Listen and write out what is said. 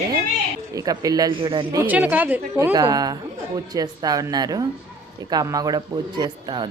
ఇక పిల్లలు చూడండి, ఇక పూజ చేస్తూ ఉన్నారు. ఇక అమ్మ కూడా పూజ చేస్తూ ఉంది.